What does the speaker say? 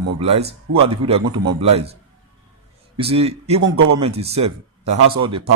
Mobilize? Who are the people that are going to mobilize? You see, even government itself that has all the power.